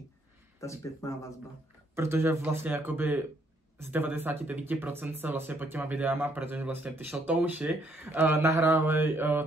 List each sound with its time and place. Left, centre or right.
0.6 s speech: centre
2.0 s speech: centre